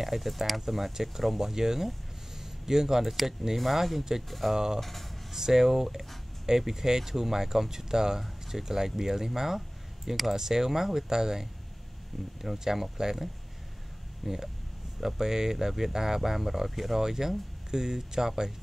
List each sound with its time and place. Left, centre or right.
0.0 s speech: centre
1.4 s speech: centre
2.3 s a sound: centre
3.5 s speech: centre
5.3 s speech: centre
14.2 s speech: centre